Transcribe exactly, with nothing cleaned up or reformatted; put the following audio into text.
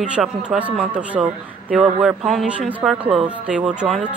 Shopping twice a month or so. They will wear Polynesian-inspired clothes. They will join the.